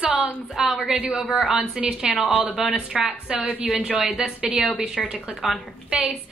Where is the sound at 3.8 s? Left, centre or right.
Centre.